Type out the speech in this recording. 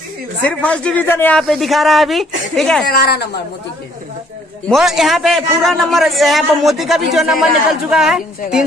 सिर्फ first division यहाँ पे दिखा रहा है अभी, ठीक है। 11 नंबर मोती के। यहाँ पे पूरा नंबर, यहाँ पे मोती का भी जो नंबर निकल चुका है। 3।